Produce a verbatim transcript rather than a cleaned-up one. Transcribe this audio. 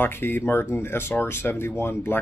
Lockheed Martin S R seventy-one Black.